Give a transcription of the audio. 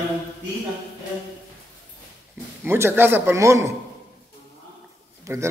Mucha casa para el mono.